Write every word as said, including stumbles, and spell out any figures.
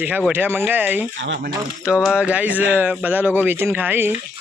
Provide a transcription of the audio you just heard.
તીખા ગોઠિયા મંગાયા. તો હવે ગાઈઝ, બધા લોકો વેચીને ખાઈ.